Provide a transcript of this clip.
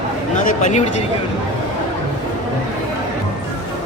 ഒന്നാമതെ പനി പിടിച്ചിരിക്കുകയാണ്.